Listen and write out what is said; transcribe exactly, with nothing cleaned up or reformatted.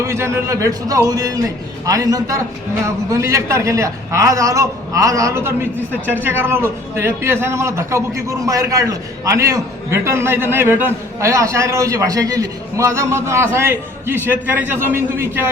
सव्वीस जानेवारीला भेटसुद्धा होऊ दिली नाही आणि नंतर म- म्हणजे एक तारखेला या. आज आलो आज आलो तर मी तिथं चर्चा करायला लागलो तर F P S आयनं मला धक्काबुक्की करून बाहेर काढलं आणि भेटन नाही तर नाही भेटन अ- अशा रावची भाषा केली. माझं मत असं आहे की शेतकऱ्याच्या जमीन तुम्ही.